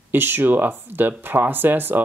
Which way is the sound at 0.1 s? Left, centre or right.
Right.